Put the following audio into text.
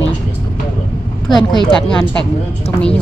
เพื่อนเคยจัดงานแต่งตรงนี้อยู่